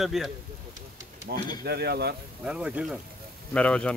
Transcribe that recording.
Bir yer. Mahmut Deryalar. Merhaba Kenan. Merhaba canım.